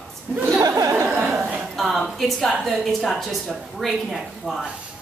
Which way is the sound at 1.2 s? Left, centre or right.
Centre.